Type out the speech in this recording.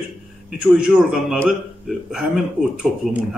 Çünki o icra orqanları həmin o toplumun,